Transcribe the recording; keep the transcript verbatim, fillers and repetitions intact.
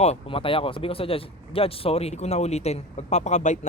Pumatay ako. Sabi ko sa judge, "Judge, sorry, hindi ko na ulitin. Magpapakabait na."